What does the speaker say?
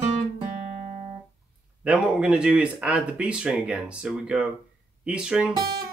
Then what we're going to do is add the B string again. So we go E string,